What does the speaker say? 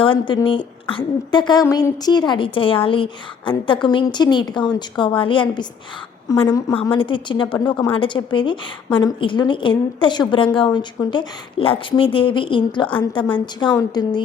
భగవంతుడిని అంతకు మించి రెడీ చేయాలి, అంతకు మించి నీట్గా ఉంచుకోవాలి అనిపిస్తుంది. మనం మా అమ్మనైతే చిన్నప్పటి నుండి ఒక మాట చెప్పేది, మనం ఇల్లుని ఎంత శుభ్రంగా ఉంచుకుంటే లక్ష్మీదేవి ఇంట్లో అంత మంచిగా ఉంటుంది.